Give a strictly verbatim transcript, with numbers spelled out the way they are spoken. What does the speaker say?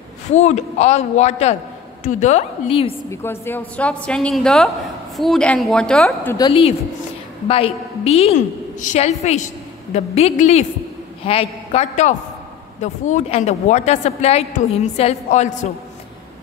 Food or water to the leaves because they have stopped sending the food and water to the leaf. By being selfish, the big leaf had cut off the food and the water supply to himself also.